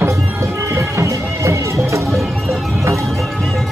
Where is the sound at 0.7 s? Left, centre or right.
Right.